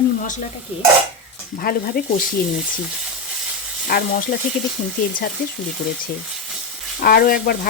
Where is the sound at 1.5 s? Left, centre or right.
Left.